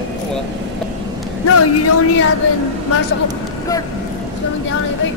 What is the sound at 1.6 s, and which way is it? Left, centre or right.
Speech, left.